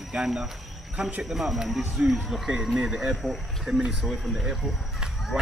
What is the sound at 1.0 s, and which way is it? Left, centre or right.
Speech, right.